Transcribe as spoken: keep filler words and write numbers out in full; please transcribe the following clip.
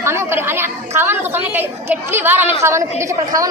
અમે શું કરીએ? અને ખાવાનું તો તમે કઈ કેટલી વાર અમે ખાવાનું કીધું છે, પણ ખાવાનું.